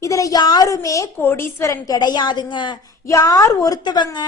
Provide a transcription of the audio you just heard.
இதுல யாருமே கோடீஸ்வரன் கிடையாதுங்க. யார் ஒருத்தவங்க